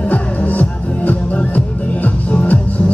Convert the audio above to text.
夏天夜晚陪你一起看星。